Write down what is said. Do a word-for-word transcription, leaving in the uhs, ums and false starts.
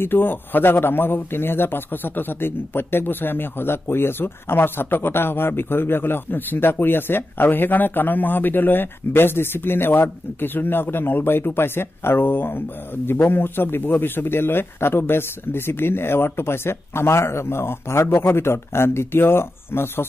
যিটো সজাগতা, মই ভাবোঁ তিনি হাজাৰ পাঁচশ ছাত্ৰ ছাত্ৰীক প্ৰত্যেক বছৰে আমি সজাগ কৰি আছো। আমাৰ ছাত্ৰকতা সভাৰ বিষয়ববীয়াসকলে চিন্তা কৰি আছে আৰু সেইকাৰণে কানৈ মহাবিদ্যালয়ে best discipline award কিছুদিনৰ আগতে নলবাৰীতো পাইছে আৰু যুৱ মহোৎসৱ ডিব্ৰুগড় বিশ্ববিদ্যালয় তাতো বেষ্ট ডিচিপ্লিন এৱাৰ্ডটো পাইছে। আমাৰ ভাৰতবৰ্ষৰ ভিতৰত দ্বিতীয়।